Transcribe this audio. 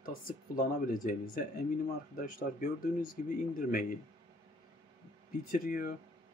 Da sık kullanabileceğinize eminim arkadaşlar. Gördüğünüz gibi indirmeyi bitiriyor.